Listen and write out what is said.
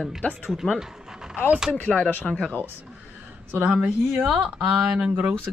Das tut man aus dem Kleiderschrank heraus. So, da haben wir hier einen großen